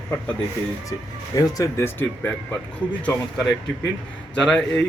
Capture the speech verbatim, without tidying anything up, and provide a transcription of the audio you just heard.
পার্টটা দেখিয়ে দিচ্ছি। এ হচ্ছে ড্রেসটির ব্যাক পার্ট, খুবই চমৎকার একটি প্রিন্ট। যারা এই